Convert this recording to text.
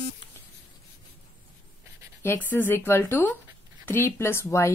X is equal to 3 plus y.